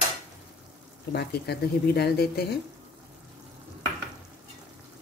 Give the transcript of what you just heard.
तो बाकी का दही भी डाल देते हैं।